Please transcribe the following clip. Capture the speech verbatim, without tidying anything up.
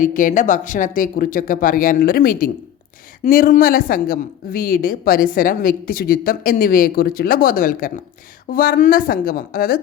കഴിക്കേണ്ട ഭക്ഷണത്തെക്കുറിച്ചൊക്കെ പറയാനുള്ളൊരു മീറ്റിംഗ്. നിർമ്മല സംഗമം, വീട്, പരിസരം, വ്യക്തി ശുചിത്വം എന്നിവയെക്കുറിച്ചുള്ള ബോധവൽക്കരണം. വർണ്ണ സംഗമം, അതായത്.